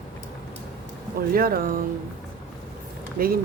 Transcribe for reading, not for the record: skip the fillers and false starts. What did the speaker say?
올여름. 맥임.